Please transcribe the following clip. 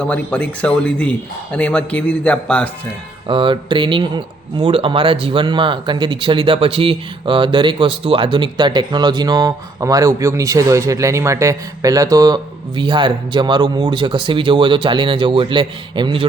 તમારી પરીક્ષાઓ લીધી અને એમાં કેવી રીતે આપ પાસ થયા? ટ્રેનિંગ મૂળ અમારા જીવનમાં, કારણ કે દીક્ષા લીધા પછી દરેક વસ્તુ આધુનિકતા, ટેકનોલોજીનો અમારે ઉપયોગ નિષેધ હોય છે. એટલે એની માટે પહેલાં તો વિહાર, જે અમારું મૂળ છે, કશે બી જવું હોય તો ચાલીને જવું, એટલે એમની જોડે.